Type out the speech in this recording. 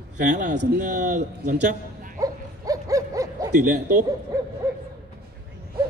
Khá là rắn chắc, tỷ lệ tốt.